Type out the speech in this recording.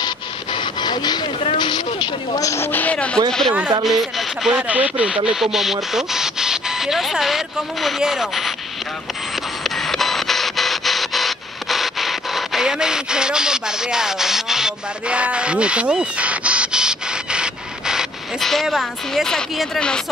Ahí entraron muchos, pero igual murieron. ¿Puedes preguntarle cómo ha muerto? Quiero saber cómo murieron. Ellos me dijeron bombardeados, ¿no? Bombardeados. Mira, K2. Esteban, si es aquí entre nosotros.